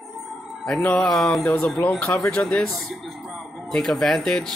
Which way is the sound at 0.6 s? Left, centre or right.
Centre.